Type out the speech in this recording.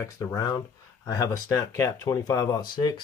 The round. I have a snap cap 25-06.